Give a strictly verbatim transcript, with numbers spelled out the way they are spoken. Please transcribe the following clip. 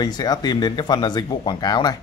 Mình sẽ tìm đến cái phần là dịch vụ quảng cáo này.